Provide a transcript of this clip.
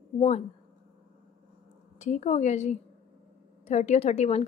1। ठीक हो गया जी। 30 और 31।